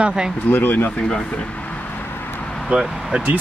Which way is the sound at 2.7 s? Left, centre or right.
Right.